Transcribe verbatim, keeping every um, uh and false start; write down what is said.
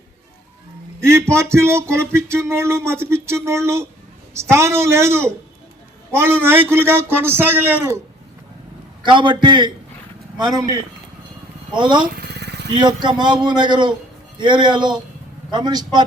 ఈ పార్టీలో కులపిచ్చున్నోళ్ళు, మతపిచ్చున్నోళ్ళు స్థానం లేదు, వాళ్ళు నాయకులుగా కొనసాగలేరు. కాబట్టి మనం పోదాం. ఈ యొక్క మహబూబ్ నగర్ ఏరియాలో కమ్యూనిస్ట్ పార్టీ.